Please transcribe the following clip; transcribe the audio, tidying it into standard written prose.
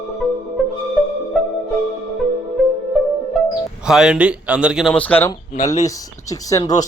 Hi అండి, అందరికీ నమస్కారం. నల్లీస్ chicks and roast.